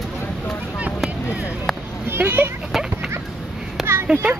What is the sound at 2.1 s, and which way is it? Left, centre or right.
Speech, right.